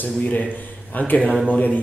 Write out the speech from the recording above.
Seguire anche nella memoria di